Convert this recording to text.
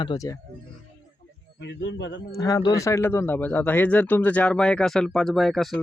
महत्वाचे आहे. म्हणजे दोन बाजार. हां, दोन साईडला दोन दाबायचं. आता हे जर तुमचं 4 बाय 1 असेल, 5 बाय 1 असेल.